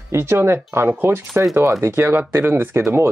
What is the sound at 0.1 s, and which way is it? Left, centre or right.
Speech, right.